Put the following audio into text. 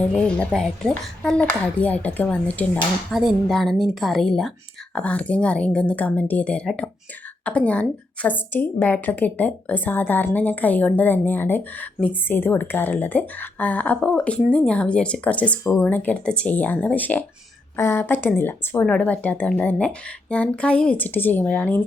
ഉള്ള ബാറ്റർ നല്ല തടിയായിട്ടൊക്കെ വന്നിട്ടുണ്ടാവും. അതെന്താണെന്ന് എനിക്കറിയില്ല. അപ്പോൾ ആർക്കെങ്കിലും അറിയെങ്കിൽ ഒന്ന് കമൻറ്റ് ചെയ്ത് തരാം കേട്ടോ. അപ്പം ഞാൻ ഫസ്റ്റ് ബാറ്ററൊക്കെ ഇട്ട് സാധാരണ ഞാൻ കൈകൊണ്ട് തന്നെയാണ് മിക്സ് ചെയ്ത് കൊടുക്കാറുള്ളത്. അപ്പോൾ ഇന്ന് ഞാൻ വിചാരിച്ചു കുറച്ച് സ്പൂണൊക്കെ എടുത്ത് ചെയ്യാമെന്ന്. പക്ഷേ പറ്റുന്നില്ല. സ്പൂണിനോട് പറ്റാത്തതുകൊണ്ട് തന്നെ ഞാൻ കൈ വെച്ചിട്ട് ചെയ്യുമ്പോഴാണ്.